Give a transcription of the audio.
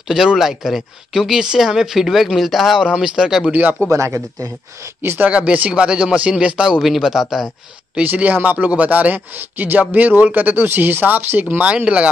तो ज़रूर लाइक करें, क्योंकि इससे हमें फीडबैक मिलता है और हम इस तरह का वीडियो आपको बना के देते हैं। इस तरह का बेसिक बात है जो मशीन बेचता है वो भी नहीं बताता है, तो इसलिए हम आप लोगों को बता रहे हैं कि जब भी रोल करते हैं तो उस हिसाब से एक माइंड लगा।